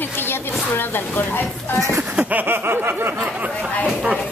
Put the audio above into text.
Que ya tienes problemas de alcohol.